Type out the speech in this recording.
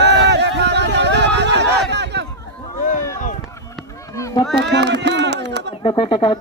जब तक बॉल अपने कोटे का।